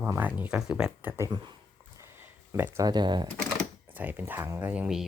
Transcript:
ประมาณนี้ก็คือแบตจะเต็ม แบตก็จะ ใส่เป็นถังก็ยังมี